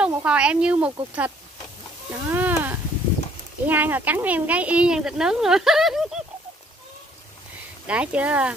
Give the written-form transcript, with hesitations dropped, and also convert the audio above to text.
Một hồi em như một cục thịt. Đó. Chị hai hồi cắn em cái y như thịt nướng luôn. Đã chưa?